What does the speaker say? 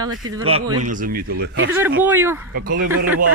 Під вербою. Як ми не замітили? Під вербою. А коли виривали.